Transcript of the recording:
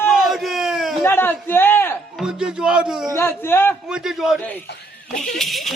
என்னடா ஆச்சு? முஞ்சி சோடு. என்னாச்சு? முஞ்சி சோடு. டேய்.